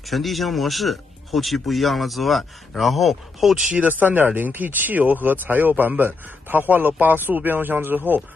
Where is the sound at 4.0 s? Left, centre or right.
Right.